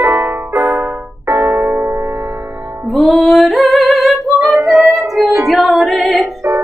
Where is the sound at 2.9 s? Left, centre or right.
Centre.